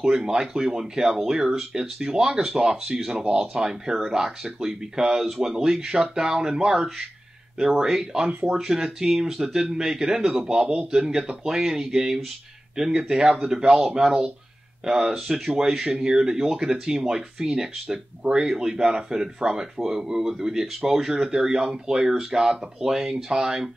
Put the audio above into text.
Including my Cleveland Cavaliers. It's the longest offseason of all time, paradoxically, because when the league shut down in March, there were 8 unfortunate teams that didn't make it into the bubble, didn't get to play any games, didn't get to have the developmental situation here that you look at a team like Phoenix that greatly benefited from it with the exposure that their young players got, the playing time.